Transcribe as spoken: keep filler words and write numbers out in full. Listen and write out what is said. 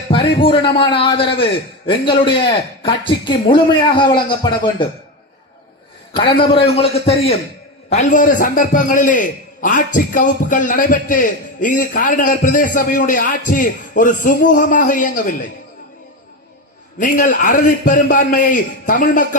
பரிபூரணமான ஆதரவு எங்களுடைய கட்சிக்கு முழுமையாக வழங்கப்பட வேண்டும். கடந்த முறை உங்களுக்கு தெரியும், பல்வேறு சந்தர்ப்பங்களிலே ஆட்சி கவிப்புகள் நடைபெற்று இங்கு காரைநகர் பிரதேச சபையினுடைய ஆட்சி ஒரு சுமூகமாக இயங்கவில்லை. நீங்கள் அறுதி பெரும்பான்மையை தமிழ் மக்கள்.